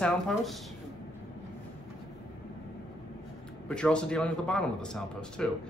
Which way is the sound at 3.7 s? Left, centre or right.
Centre.